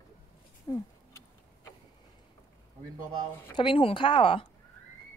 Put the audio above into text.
วินเบา พวินหุงข้าวเหรอ?